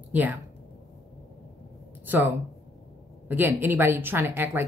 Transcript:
Yeah. So, again, anybody trying to act like